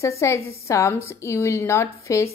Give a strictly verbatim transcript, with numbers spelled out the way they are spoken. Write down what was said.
Exercise sums you will not face.